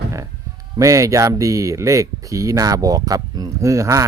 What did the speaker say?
แม่ยามดีเลขผีนาบอกครับฮือฮา